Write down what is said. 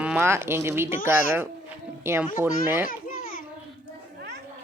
அம்மா, எங்கள் வீட்டுக்காரர், என் பொண்ணு.